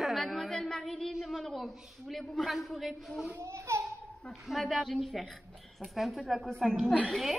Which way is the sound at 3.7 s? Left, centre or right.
Right.